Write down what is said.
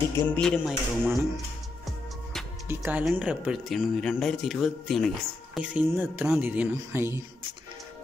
ഗംഭീരമായ റൂമാണ്. ഈ കലണ്ടർ എപ്പോഴത്തെയാണ്? 2020 ഗൈസ്. ഇന്ന് എത്രാം തീയതിയാണ്?